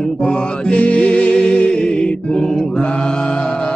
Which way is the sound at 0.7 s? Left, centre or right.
Left.